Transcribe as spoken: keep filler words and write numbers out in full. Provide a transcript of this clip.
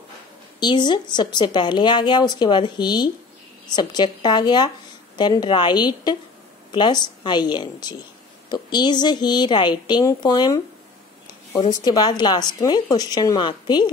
Is सबसे पहले आ गया, उसके बाद ही सब्जेक्ट आ गया, then write plus I N G. तो is he writing poem, और उसके बाद लास्ट में क्वेश्चन मार्क भी।